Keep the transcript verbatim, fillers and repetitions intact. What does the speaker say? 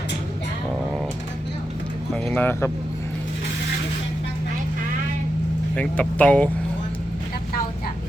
อ๋อ หอยนาครับ แมงตับเต่า ตับเต่าจ้ะ